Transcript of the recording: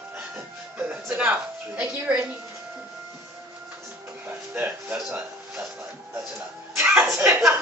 It's enough. Three. Like, you already All right, there, that's enough, that's enough, that's enough. That's enough.